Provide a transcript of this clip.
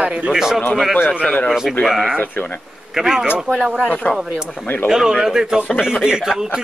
E so come non puoi accedere alla pubblica amministrazione. Capito? No, non puoi lavorare proprio. E allora ho detto, vi invito tutti.